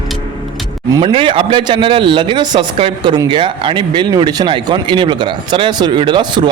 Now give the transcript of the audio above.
मंडळी, आपल्या चॅनलला लगेचच सबस्क्राईब करून घ्या आणि bell notification icon enable करा. चला, या व्हिडिओला सुरुवात.